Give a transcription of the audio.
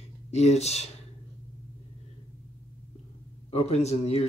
It opens in the year